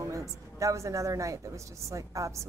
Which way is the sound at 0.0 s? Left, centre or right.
Right.